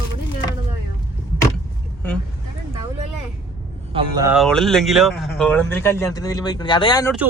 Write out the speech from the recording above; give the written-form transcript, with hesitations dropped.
അല്ല, ഓളില്ലെങ്കിലോ? ഓളെന്തെങ്കിലും കല്യാണത്തിന് എന്തെങ്കിലും പോയിക്കണ. അതേ ഞാൻ എന്നോട്.